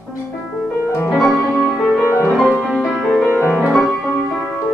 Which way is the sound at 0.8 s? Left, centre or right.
Left.